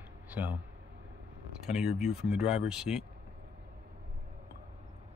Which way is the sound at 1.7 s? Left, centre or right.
Centre.